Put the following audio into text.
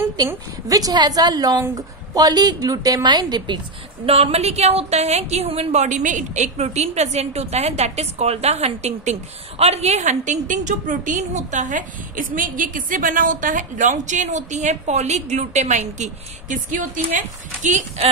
Which has a long polyglutamine repeats. Normally क्या होता है कि ह्यूमन बॉडी में एक प्रोटीन प्रेजेंट होता है that is called the huntingtin, और ये हंटिंगटिन जो प्रोटीन होता है इसमें ये किससे बना होता है, लॉन्ग चेन होती है पॉलीग्लूटामाइन की। किसकी होती है कि